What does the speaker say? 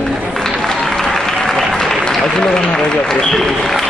Aquí lo van a.